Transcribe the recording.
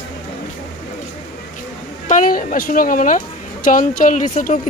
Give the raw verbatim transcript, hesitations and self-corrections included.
মানে সুনকামনা চঞ্চল রিসোর্টও।